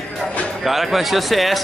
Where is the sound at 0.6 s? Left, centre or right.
Centre.